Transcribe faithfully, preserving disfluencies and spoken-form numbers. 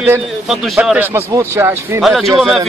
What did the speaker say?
فضوا الشارع. فتش مزبوط في هلا جوا ما في.